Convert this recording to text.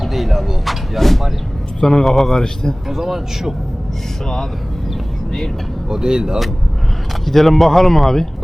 Bu değil abi o. Yarım var ya. Ustanın kafa karıştı. O zaman şu. Şu abi. Şu değil mi? O değildi abi. Gidelim bakalım abi.